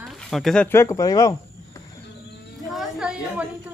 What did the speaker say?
Aunque sea chueco, pero ahí vamos. No, está bien bonito.